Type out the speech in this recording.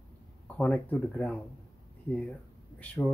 Connect to the ground here. Sure.